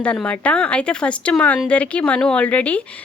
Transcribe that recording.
అనమాట. అయితే ఫస్ట్ మా అందరికీ మను ఆల్రెడీ